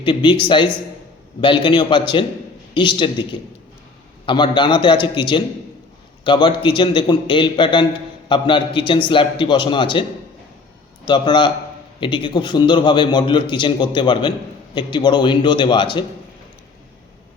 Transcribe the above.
একটি big size ব্যালকনিও পাচ্ছেন ইস্টের দিকে। আমার ডানাতে আছে kitchen, cupboard kitchen. দেখুন, এল প্যাটার্ন আপনার কিচেন স্ল্যাবটি বসানো আছে। তো আপনারা এটিকে খুব সুন্দরভাবে মডুলার কিচেন করতে পারবেন। একটি বড় উইন্ডো দেওয়া আছে।